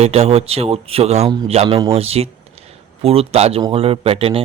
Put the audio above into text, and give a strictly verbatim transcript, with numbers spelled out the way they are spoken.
এটা হচ্ছে উচ্চগ্রাম জামে মসজিদ, পুরো তাজমহলের প্যাটার্নে।